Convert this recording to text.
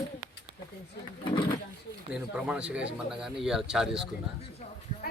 నేను ప్రమాణ స్వీకారం కానీ ఇవాళ చార్జ్ చేసుకున్నా.